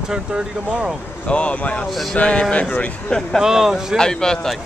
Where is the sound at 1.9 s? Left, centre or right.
Centre.